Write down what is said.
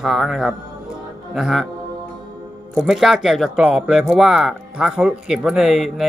ช้างนะครับ นะฮะ ผมไม่กล้าแกะจากกรอบเลยเพราะว่าพระเขาเก็บไว้ใน